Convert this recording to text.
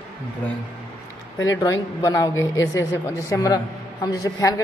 Drawing. पहले drawing बनाओगे ऐसे ऐसे, जैसे हमारा हम जैसे फैन का।